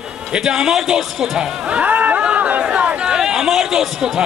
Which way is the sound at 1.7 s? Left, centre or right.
Right.